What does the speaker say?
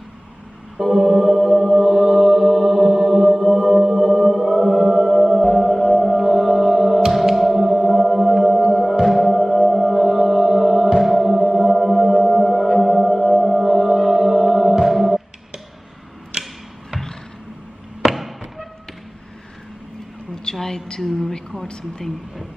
We'll try to record something.